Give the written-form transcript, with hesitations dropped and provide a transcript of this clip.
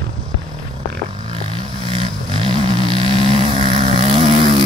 (no speech)